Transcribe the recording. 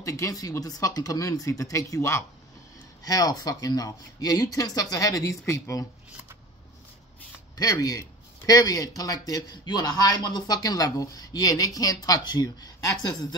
Against you with this fucking community to take you out. Hell fucking no. Yeah, you 10 steps ahead of these people. Period. Period, collective. You on a high motherfucking level. Yeah, they can't touch you. Access is